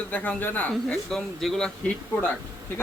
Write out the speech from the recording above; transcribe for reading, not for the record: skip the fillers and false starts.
দেখানো যায় না, একদম যেগুলো হিট প্রোডাক্ট, ঠিক।